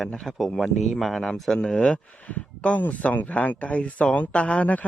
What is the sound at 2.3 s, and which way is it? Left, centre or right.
Speech, left.